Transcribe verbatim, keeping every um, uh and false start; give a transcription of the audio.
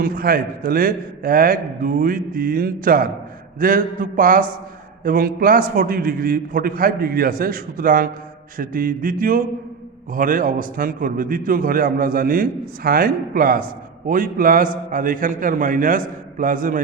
Five তাহলে এক দুই তিন চার যেহেতু পাঁচ এবং plus forty degree forty five degree আছে সুতরাং সেটি দ্বিতীয় ঘরে অবস্থান করবে দ্বিতীয় ঘরে আমরা জানি সাইন প্লাস ওই প্লাস আর এখানকার মাইনাস প্লাসে।